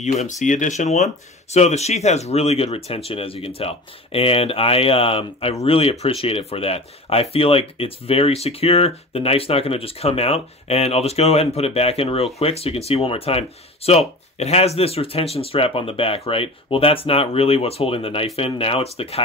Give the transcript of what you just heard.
UMC edition one. So the sheath has really good retention, as you can tell. And I really appreciate it for that. I feel like it's very secure. The knife's not going to just come out. And I'll just go ahead and put it back in real quick so you can see one more time. So it has this retention strap on the back, right? Well, that's not really what's holding the knife in. Now it's the